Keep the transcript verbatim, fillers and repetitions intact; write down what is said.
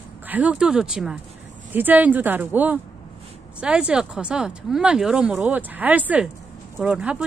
가격도 좋지만 디자인도 다르고 사이즈가 커서 정말 여러모로 잘 쓸 그런 화분.